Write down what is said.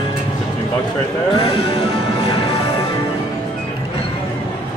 15 bucks right there.